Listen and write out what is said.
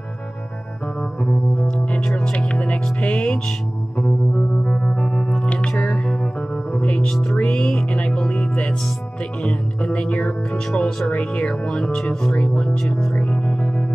Enter will take you to the next page. Enter page 3, and I believe that's the end. And then your controls are right here, 1, 2, 3, 1, 2, 3.